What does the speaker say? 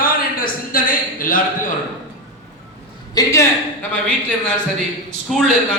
என்ற சிந்தனை எல்லா இடத்துலையும் வரணும். எங்க நம்ம வீட்டில் இருந்தாலும் சரி, ஸ்கூல்ல இருந்தாலும்.